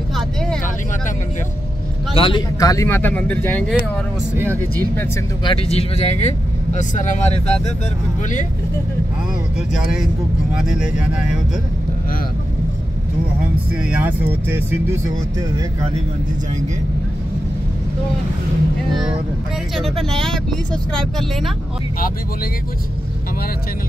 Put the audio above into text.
दिखाते हैं काली माता मंदिर, काली माता मंदिर जाएंगे और उस यहाँ की झील पे, सिंधु घाटी झील पे जाएंगे। और सर हमारे साथ है, सर कुछ बोलिए। हाँ, उधर जा रहे हैं, इनको घुमाने ले जाना है उधर। हाँ। तो हम यहाँ से होते, सिंधु से होते हुए काली मंदिर जाएंगे। तो मेरे चैनल पर नया है, प्लीज सब्सक्राइब कर लेना। आप भी बोलेंगे कुछ हमारा चैनल?